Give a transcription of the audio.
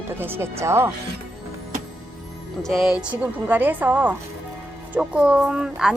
또 계시겠죠. 이제 지금 분갈이 해서 조금 안